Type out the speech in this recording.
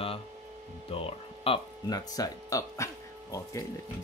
Door. Up, not side, up. Okay, let me